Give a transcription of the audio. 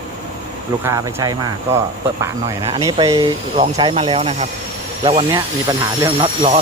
ลูกค้าไปใช้มาก็เปิดปะหน่อยนะ อันนี้ไปลองใช้มาแล้วนะครับ แล้ววันนี้มีปัญหาเรื่องน็อตล้อ